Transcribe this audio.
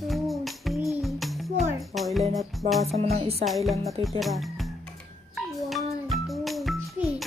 2, 3, 4. O, ilan at bawasan mo ng isa, ilan matitira? 1, 2, 3.